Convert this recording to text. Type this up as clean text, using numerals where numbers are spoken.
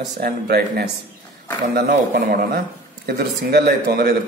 And brightness ಒಂದನ್ನು open ಮಾಡೋಣ. ಇದ್ರ ಸಿಂಗಲ್ ಆಯಿತು ಅಂದ್ರೆ ಇದ್ರ.